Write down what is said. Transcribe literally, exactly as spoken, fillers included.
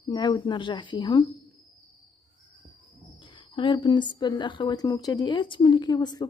نعاود نرجع فيهم. غير بالنسبة للاخوات المبتدئات ملي كيوصلوا.